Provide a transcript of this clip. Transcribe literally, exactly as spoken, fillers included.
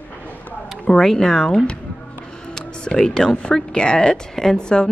Right now, so I don't forget. And so